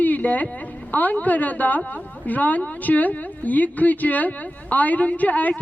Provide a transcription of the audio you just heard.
Ile Ankara'da rantçı, yıkıcı, ayrımcı erkek.